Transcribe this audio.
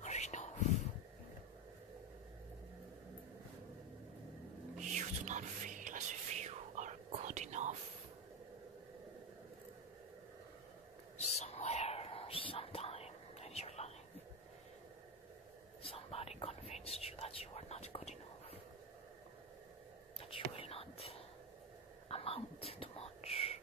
Are enough. You do not feel as if you are good enough. Somewhere, sometime in your life, somebody convinced you that you are not good enough, that you will not amount to much.